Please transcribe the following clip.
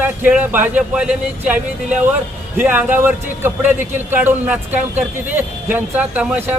खेळ भाजपवाल्यांनी चावी दिल्यावर ही अंगावरची कपडे देखील काढून नाचकाम करते ते. यांचा तमाशा.